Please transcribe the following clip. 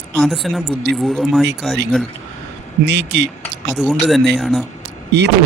അർച്ചന ബുദ്ധിപൂർവമായി കാര്യങ്ങൾ നീക്കി. അതുകൊണ്ട് തന്നെയാണ് ഈ.